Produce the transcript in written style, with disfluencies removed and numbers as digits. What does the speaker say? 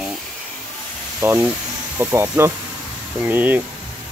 ตอนประกอบเนาะ ตรงนี้